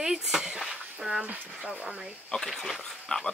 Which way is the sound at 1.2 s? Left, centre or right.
Right.